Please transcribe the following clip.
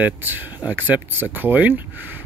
That accepts a coin.